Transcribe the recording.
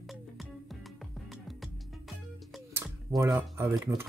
Voilà, avec notre